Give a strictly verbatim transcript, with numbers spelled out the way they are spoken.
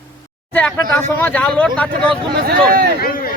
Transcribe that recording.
একটা ট্রান্সফরমার যা লোড তার চেয়ে দশ গুণ বেশি লোড।